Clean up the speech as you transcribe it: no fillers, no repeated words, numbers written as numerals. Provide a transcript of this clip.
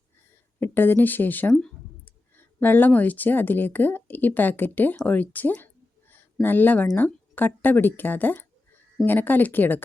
ഇട്ടതിന് ശേഷം വെള്ളമൊഴിച്ച് അതിലേക്ക് ഈ പാക്കറ്റ് ഒഴിച്ച് നല്ലവണ്ണം കട്ട പിടിക്കാതെ ഇങ്ങനെ കലക്കിയെടുക്കാം.